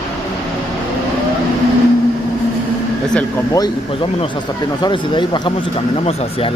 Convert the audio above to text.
Es el convoy y pues vámonos hasta Pino Suárez y de ahí bajamos y caminamos hacia